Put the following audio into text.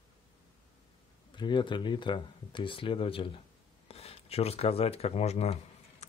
Привет, Элита, это исследователь. Хочу рассказать, как можно